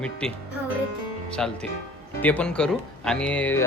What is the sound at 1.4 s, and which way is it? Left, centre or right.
A man's voice, centre.